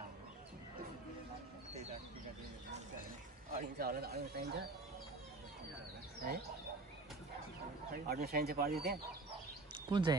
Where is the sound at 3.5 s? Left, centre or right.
Right.